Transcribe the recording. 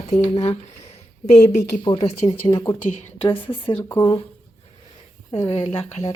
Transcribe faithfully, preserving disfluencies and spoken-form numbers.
பார்த்தீங்கன்னா பேபிக்கு போடுற சின்ன சின்ன குட்டி ட்ரெஸ்ஸஸ் இருக்கும். எல்லா கலர்.